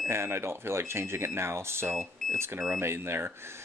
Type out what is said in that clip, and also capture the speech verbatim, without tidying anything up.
And I don't feel like changing it now, so it's gonna remain there.